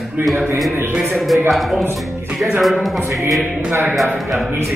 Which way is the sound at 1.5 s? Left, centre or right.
Centre.